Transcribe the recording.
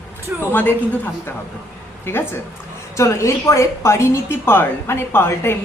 তোমাদের কিন্তু থাকতে হবে, ঠিক আছে? চলো এরপরে পরিণীতি পার্ল, মানে পার্লটা।